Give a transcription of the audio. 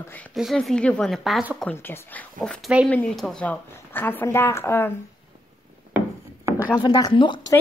Dit is een video van een paar secondjes. Of 2 minuten of zo. We gaan vandaag nog twee.